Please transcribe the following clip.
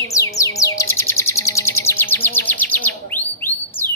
(no speech)